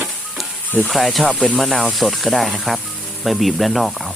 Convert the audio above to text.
หรือใครชอบเป็นมะนาวสดก็ได้นะครับ ไปบีบด้านนอกเอา